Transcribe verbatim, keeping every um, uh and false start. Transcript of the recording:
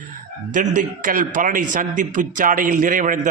திண்டுக்கல் பழனி சந்திப்பு சாலையில் நிறைவடைந்த.